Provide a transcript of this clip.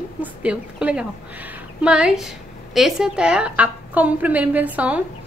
Não se deu, ficou legal. Mas esse até, como primeira impressão,